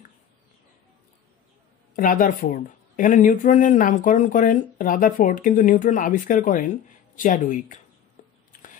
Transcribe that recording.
Rutherford. এখানে নিউট্রনের নামকরণ করেন রাদারফোর্ড, কিন্তু নিউট্রন আবিষ্কার করেন চ্যাডউইক।